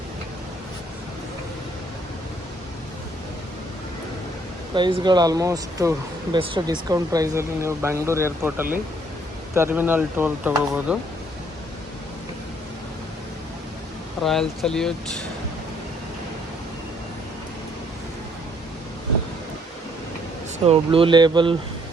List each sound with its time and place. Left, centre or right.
4.7 s speech: centre
14.2 s speech: centre
20.7 s speech: right